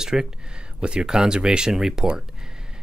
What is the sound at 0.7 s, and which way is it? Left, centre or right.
Speech, right.